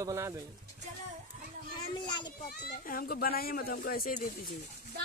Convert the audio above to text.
बना दें। हम लॉलीपॉप ले। हमको बनाइए मत, हमको ऐसे ही दे दीजिए।